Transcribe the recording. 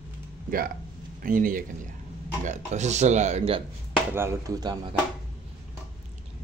Nggak ini ya kan ya, nggak terlalu diutamakan.